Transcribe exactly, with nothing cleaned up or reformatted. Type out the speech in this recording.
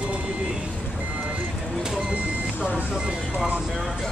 Little unique, uh, and we hope this is the start of something across America.